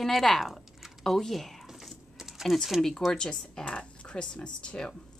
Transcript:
It out. Oh yeah. And it's going to be gorgeous at Christmas too.